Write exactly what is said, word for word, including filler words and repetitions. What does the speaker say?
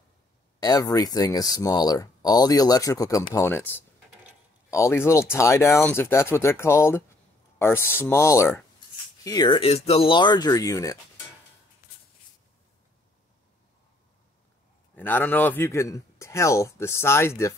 Everything is smaller. All the electrical components, all these little tie downs, if that's what they're called, are smaller. Here is the larger unit. And I don't know if you can tell the size difference.